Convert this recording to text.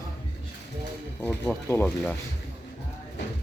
Ordubadda ola bilər.